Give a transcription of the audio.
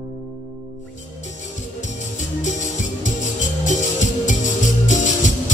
(no speech)